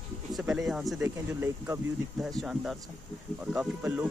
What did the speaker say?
उससे पहले यहाँ से देखें जो लेक का व्यू दिखता है शानदार सा, और काफ़ी पर लोग।